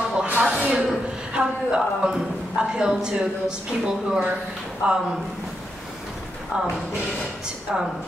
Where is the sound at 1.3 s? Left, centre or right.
Centre.